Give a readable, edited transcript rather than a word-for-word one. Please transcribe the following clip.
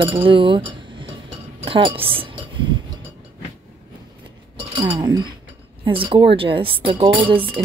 The blue cups is gorgeous. The gold is